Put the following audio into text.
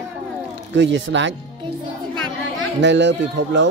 គឺជាស្ដេចនៅលើពិភពលោក។